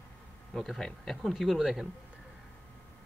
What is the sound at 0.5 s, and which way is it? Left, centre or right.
Speech, centre.